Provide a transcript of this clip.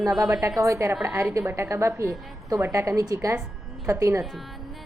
નવા બટાકા હોય ત્યારે આપણે આ રીતે બટાકા બાફીએ તો બટાકાની ચિકાસ થતી નથી.